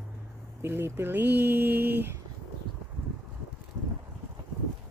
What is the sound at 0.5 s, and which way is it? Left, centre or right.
Speech, right.